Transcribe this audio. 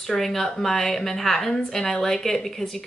Stirring up my Manhattans, and I like it because you